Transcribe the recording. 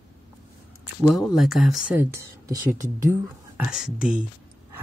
Well, like I have said, they should do as they